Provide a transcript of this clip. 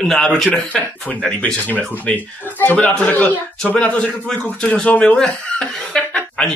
Náročné. Fuj, nelíbej se s ním, nechutný. Co by na to řekl tvůj kluk, co se ho miluje? Ani.